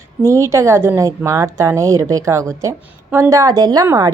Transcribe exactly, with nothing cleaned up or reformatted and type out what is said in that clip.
ನೀಟಾಗಿ ಅದನ್ನು ಇದು ಮಾಡ್ತಾನೇ ಇರಬೇಕಾಗುತ್ತೆ. ಒಂದು ಅದೆಲ್ಲ ಮಾಡಿ.